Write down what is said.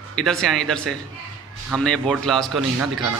इधर से आए, इधर से। हमने ये बोर्ड क्लास को नहीं ना दिखाना।